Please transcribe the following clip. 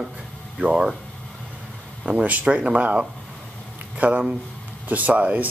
Jar. I'm going to straighten them out, cut them to size.